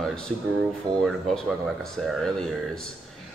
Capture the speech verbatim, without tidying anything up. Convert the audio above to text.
Uh, Subaru, Ford, and Volkswagen, like I said earlier, is